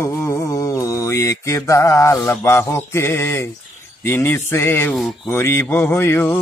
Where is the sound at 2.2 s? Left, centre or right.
Left.